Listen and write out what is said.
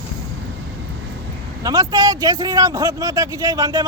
నమస్తే, జై శ్రీరామ్, భరత్ మాతాకి జై, వందే.